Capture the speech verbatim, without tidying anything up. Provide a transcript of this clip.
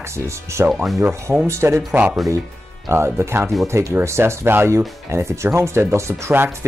So on your homesteaded property, uh, the county will take your assessed value, and if it's your homestead, they'll subtract